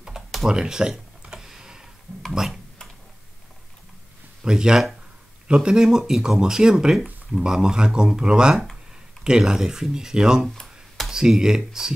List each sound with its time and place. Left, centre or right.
0.2 s computer keyboard: centre
0.5 s tick-tock: centre
2.3 s speech: centre
4.4 s speech: centre